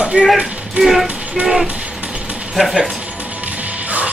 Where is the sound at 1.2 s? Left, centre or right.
Right.